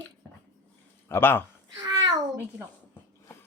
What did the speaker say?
เอาเปล่า ข้าว ไม่กินหรอก